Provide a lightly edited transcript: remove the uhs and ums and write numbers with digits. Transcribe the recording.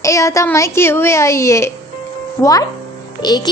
එයා තමයි කිව්වේ අයියේ. What? ඒ.